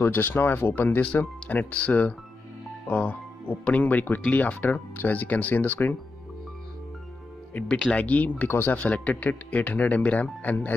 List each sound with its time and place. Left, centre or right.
0.0 s speech: left
7.6 s speech: centre